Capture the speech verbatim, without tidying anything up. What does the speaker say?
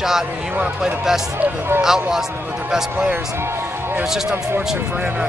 Shot, and you want to play the best, the Outlaws and with their best players, and it was just unfortunate for him. And I